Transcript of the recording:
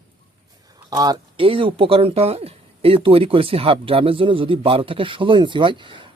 আর এই যে উপকরণটা এই যে তৈরি করেছি হাফ ড্রামের জন্য, যদি 12 থেকে 16 ইঞ্চি হয়।